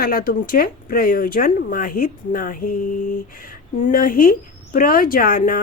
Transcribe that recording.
मला तुमचे प्रयोजन माहीत नाही. नहीं प्रजाना.